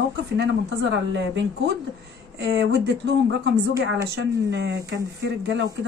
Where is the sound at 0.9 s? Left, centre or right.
Right.